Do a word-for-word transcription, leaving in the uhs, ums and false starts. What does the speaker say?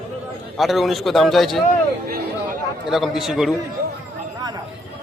আঠারো উনিশ করে দাম চাইছে এরকম দেশি গরু।